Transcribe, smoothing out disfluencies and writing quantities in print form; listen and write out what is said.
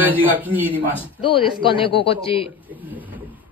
親父が気に入りました。どうですか、寝心地。